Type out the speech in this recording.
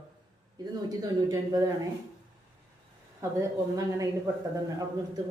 ഇത് 199 ആണേ. അത് ഒന്നങ്ങനെ അതിൽ പെട്ടതാണ്, അവിടെ നിന്ന് എടുത്ത്.